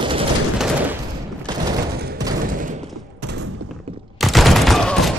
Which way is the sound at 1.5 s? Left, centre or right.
Centre.